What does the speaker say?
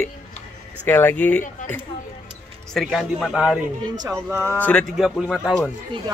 Sekali lagi Srikandi Matahari. Insya Allah. Sudah 35 tahun.